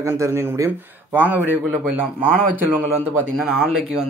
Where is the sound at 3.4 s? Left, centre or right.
Centre.